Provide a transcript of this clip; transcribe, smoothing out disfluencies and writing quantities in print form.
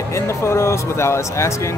In the photos without us asking.